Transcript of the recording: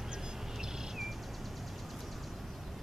(no speech)